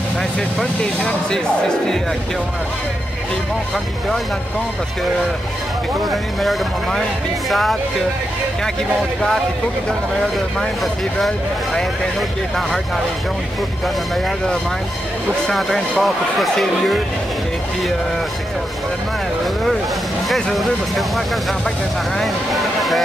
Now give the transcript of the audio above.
Ben, c'est le fun des jeunes, c'est ce qui m'ont comme idole dans le fond, parce que j'ai toujours donné le meilleur de moi-même, puis ils savent que quand ils vont se battre, il faut qu'ils donnent le meilleur d'eux-mêmes parce qu'ils veulent être un autre qui est en heart dans la région, il faut qu'ils donnent le meilleur d'eux-mêmes, il faut qu'ils s'entraînent fort pour que c'est mieux. Et puis, c'est qu'ils sont vraiment heureux, très heureux, parce que moi, quand j'embarque dans l'arène,